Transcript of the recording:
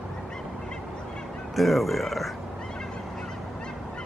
There we are.